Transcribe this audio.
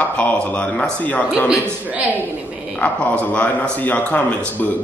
I pause a lot and I see y'all comments. He be dragging it, man. I pause a lot and I see y'all comments, but.